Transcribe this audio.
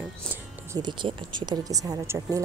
तो ये देखिए अच्छी तरीके से हरा चटनी।